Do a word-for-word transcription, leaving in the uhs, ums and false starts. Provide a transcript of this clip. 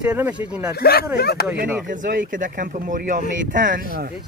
سیر نمی‌شه، انرژی نداره غذای. یعنی غذایی که در کمپ موریا میتن.